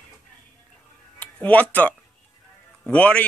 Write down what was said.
What the? What are